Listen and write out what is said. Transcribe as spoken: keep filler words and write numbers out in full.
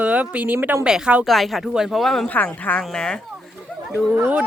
อ ปีนี้ไม่ต้องแบกเข้าไกลค่ะทุกคนเพราะว่ามันผ่านทางนะ ดู